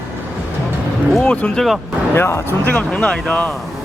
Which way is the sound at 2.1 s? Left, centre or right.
Left.